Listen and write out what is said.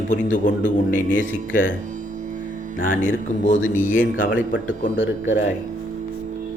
புரிந்து கொண்டு உன்னை நேசிக்க நான் இருக்கும்போது நீ ஏன் கவலைப்பட்டு கொண்டிருக்கிறாய்?